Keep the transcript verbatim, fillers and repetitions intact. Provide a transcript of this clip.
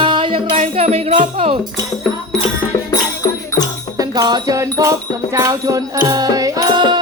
อย่างไรก็ไม่ครบเอ้า ฉันขอเชิญพบกับชาวชนเอ่ยเอ่